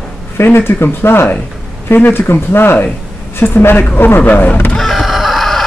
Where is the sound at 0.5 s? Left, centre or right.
Left.